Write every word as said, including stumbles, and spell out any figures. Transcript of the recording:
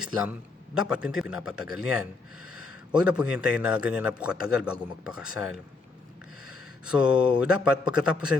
Islam, dapat hindi pinapatagal yan. Huwag na pong hintayin na ganyan na po katagal bago magpakasal. So, dapat pagkatapos.